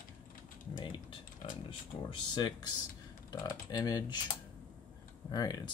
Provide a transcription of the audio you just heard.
Mate underscore 6 dot image. All right, it's